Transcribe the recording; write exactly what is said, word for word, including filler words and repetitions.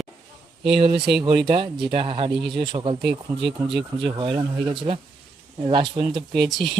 এই হলো সেই ঘড়িটা যেটা হারিয়ে গেছিলো। সকাল থেকে খুঁজে খুঁজে খুঁজে হয়রান হয়ে গেছিলাম, লাস্ট পর্যন্ত পেয়েছি।